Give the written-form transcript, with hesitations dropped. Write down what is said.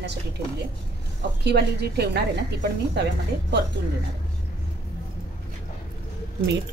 ठेवली आहे. अख्खीवाली जी ठेवणार आहे ना ती पण मी तव्यामध्ये परतून घेणार आहे. मीठ.